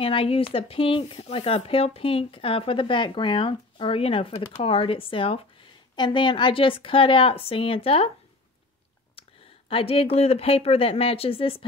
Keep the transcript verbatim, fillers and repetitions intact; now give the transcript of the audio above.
And I used the pink, like a pale pink, uh, for the background, or, you know, for the card itself. And then I just cut out Santa. I did glue the paper that matches this